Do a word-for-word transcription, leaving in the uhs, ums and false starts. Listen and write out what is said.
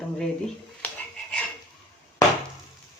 Ready.